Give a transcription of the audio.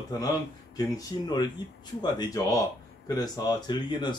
부터는 병신월 입추가 되죠. 그래서 절기는.